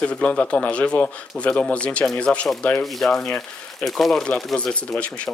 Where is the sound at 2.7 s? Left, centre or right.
Centre.